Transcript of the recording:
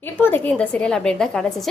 இப்போதைக்கு இந்த serial update தான் கிடைச்சிச்சு.